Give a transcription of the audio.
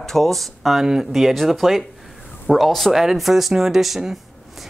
Holes on the edge of the plate were also added for this new edition.